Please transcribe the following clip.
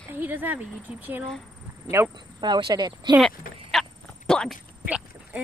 He doesn't have a YouTube channel. Nope, but I wish I did. Bugs.